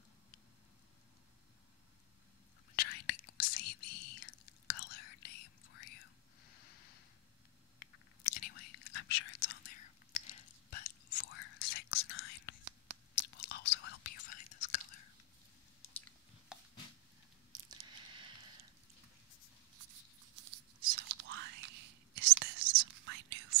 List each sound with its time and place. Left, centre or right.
2.7 s whispering: left
17.5 s a sound: right
19.7 s whispering: right